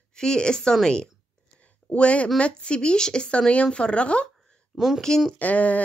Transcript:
في الصينية، وما تسيبيش الصينية مفرغة، ممكن.